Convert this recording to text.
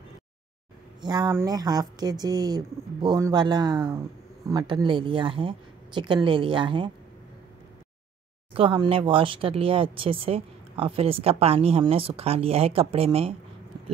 यहाँ हमने half KG bone वाला मटन ले लिया है, चिकन ले लिया है। इसको हमने वॉश कर लिया अच्छे से और फिर इसका पानी हमने सुखा लिया है कपड़े में।